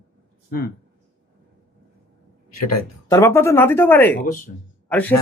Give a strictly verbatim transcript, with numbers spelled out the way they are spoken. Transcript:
হুম। সেটাই তো। তার বাপ মা তো না দিতে পারে। অবশ্যই। আর সে।